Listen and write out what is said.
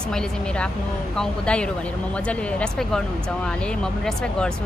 मैले चाहिँ मेरो आफ्नो गाउँको दाईहरू भनेर म मजाले रेस्पेक्ट गर्नुहुन्छ उहाँले, म पनि रेस्पेक्ट गर्छु।